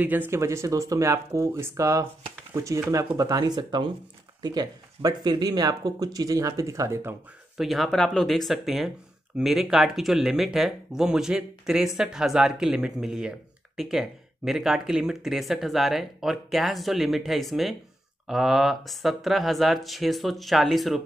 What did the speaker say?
Regions की वजह से दोस्तों मैं आपको इसका कुछ चीज़ें तो मैं आपको बता नहीं सकता हूँ, ठीक है, बट फिर भी मैं आपको कुछ चीज़ें यहाँ पे दिखा देता हूँ। तो यहाँ पर आप लोग देख सकते हैं मेरे कार्ड की जो लिमिट है वो मुझे 63,000 की लिमिट मिली है, ठीक है। मेरे कार्ड की लिमिट 63,000 है और कैश जो लिमिट है इसमें 17,640 रुपये।